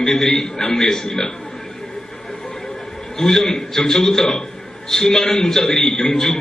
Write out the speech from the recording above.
경비들이 난무했습니다. 구정 정초부터 수많은 문자들이 영주.